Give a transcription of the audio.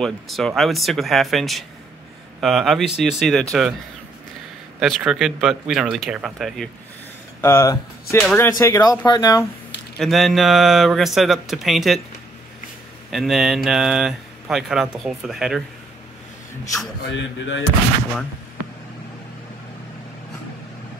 Wood. So I would stick with half inch. Obviously you see that that's crooked, but we don't really care about that here. So yeah, we're gonna take it all apart now, and then we're gonna set it up to paint it, and then probably cut out the hole for the header. Oh, you didn't do that yet? Hold on.